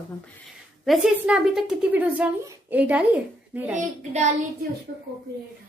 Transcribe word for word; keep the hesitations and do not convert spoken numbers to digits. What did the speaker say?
वैसे इसने अभी तक कितनी वीडियोस डाली है? एक डाली है? नहीं डाली। एक डाली थी, उस पर कॉपीराइट।